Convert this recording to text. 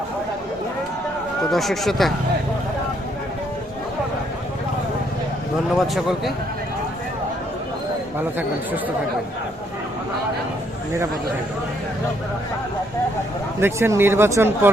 তো দর্শক শ্রোতা, ধন্যবাদ সকলকে। ভালো থাকবেন, সুস্থ থাকবেন, নিরাপদে থাকবেন। দেখছেন নির্বাচন।